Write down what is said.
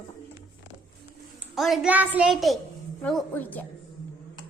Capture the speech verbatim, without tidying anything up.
ഒരു ഗ്ലാസ്സിലായിട്ടേ നമ്മൾ ഒഴിക്കാം.